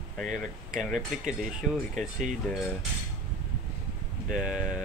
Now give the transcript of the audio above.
I can replicate the issue. You can see the